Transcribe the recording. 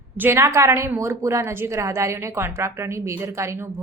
જેના કારણે મોરપુરા નજીક રાહદારીઓને કોન્ટ્રાક્ટરની બેદરકારીનો ભોગ.